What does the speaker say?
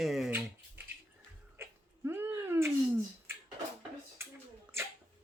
음.